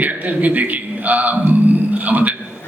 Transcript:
এয়ারটেলকে দেখি, আমাদের।